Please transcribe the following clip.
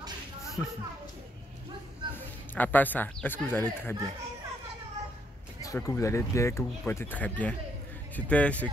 À part ça, est-ce que vous allez très bien? J'espère que vous allez bien, que vous vous portez très bien. C'était ce.